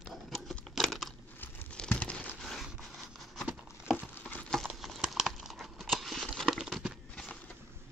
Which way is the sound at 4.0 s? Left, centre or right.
Left.